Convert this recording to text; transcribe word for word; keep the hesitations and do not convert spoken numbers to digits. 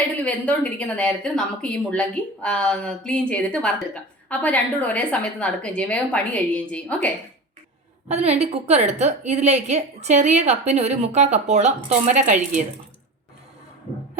സൈഡിൽ വെന്തോണ്ടിരിക്കുന്ന നേരത്തിന് നമുക്ക് ഈ മുള്ളങ്കി ക്ലീൻ ചെയ്തിട്ട് വറുത്തെടുക്കാം. അപ്പോൾ രണ്ടും കൂടെ ഒരേ സമയത്ത് നടക്കുകയും ചെയ്യും, വേഗം പണി കഴിയുകയും ചെയ്യും. ഓക്കെ, അതിനുവേണ്ടി കുക്കർ എടുത്ത് ഇതിലേക്ക് ചെറിയ കപ്പിന് ഒരു മുക്കാൽ കപ്പോളം തൊമര കഴുകിയത്.